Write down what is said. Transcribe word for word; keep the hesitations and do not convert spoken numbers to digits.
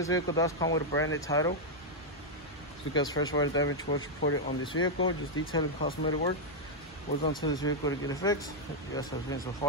This vehicle does come with a branded title. It's because fresh water damage was reported on this vehicle. Just detailing cosmetic work was done to this vehicle to get it fixed. Hope you guys have been so far.